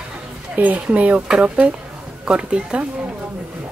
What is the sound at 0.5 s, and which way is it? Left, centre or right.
Speech, right.